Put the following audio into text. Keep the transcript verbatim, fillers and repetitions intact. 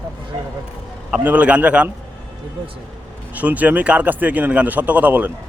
আপনি বলে গাঞ্জা খান? ঠিক বলছে। শুনছি আমি। কার কাছ থেকে কিনেন গাঞ্জা? সত্য কথা বলেন।